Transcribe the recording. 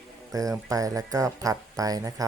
เติมไปแล้วก็ผัดไปนะครับ